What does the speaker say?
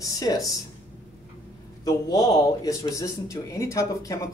Cysts. The wall is resistant to any type of chemical.